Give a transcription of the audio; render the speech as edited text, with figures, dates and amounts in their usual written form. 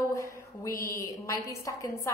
We might be stuck inside.